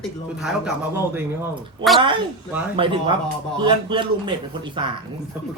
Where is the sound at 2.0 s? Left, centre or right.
Centre.